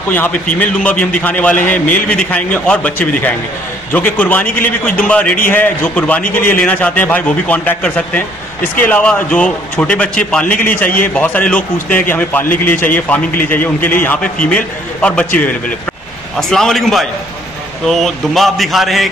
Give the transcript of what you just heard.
आपको यहाँ पे फीमेल दुम्बा भी हम दिखाने वाले हैं, मेल भी दिखाएंगे और बच्चे भी दिखाएंगे, जो कि कुर्बानी के लिए भी कुछ दुम्बा रेडी है। जो कुर्बानी के लिए लेना चाहते हैं भाई वो भी कांटेक्ट कर सकते हैं। इसके अलावा जो छोटे बच्चे पालने के लिए चाहिए, बहुत सारे लोग पूछते हैं कि हमें पालने के लिए चाहिए, फार्मिंग के लिए चाहिए, उनके लिए यहाँ पे फीमेल और बच्चे भी अवेलेबल है। अस्सलाम वालेकुम भाई, तो दुम्बा आप दिखा रहे हैं।